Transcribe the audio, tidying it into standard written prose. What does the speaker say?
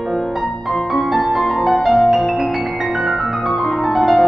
(no speech)